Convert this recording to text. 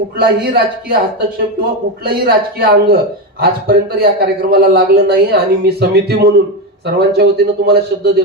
कुठलाही राजकीय हस्तक्षेप किंवा कुठलंही राजकीय अंग आजपर्यंत या कार्यक्रमाला लागलं नाही. आणि मी समिती म्हणून सर्वांच्या वतीनं तुम्हाला शब्द देतो.